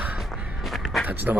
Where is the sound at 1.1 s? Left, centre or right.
Right.